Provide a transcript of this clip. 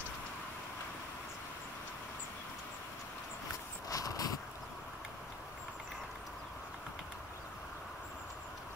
(no speech)